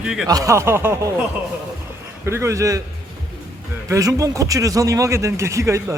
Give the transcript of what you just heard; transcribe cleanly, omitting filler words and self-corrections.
그리고 이제 배준봉 코치를 선임하게 된 계기가 있나요?